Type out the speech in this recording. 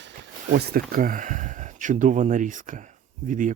Ось така чудова нарізка, від